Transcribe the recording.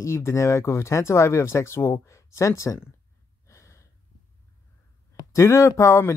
Eve dynamic with a intense rivalry of sexual tension. Due to the power of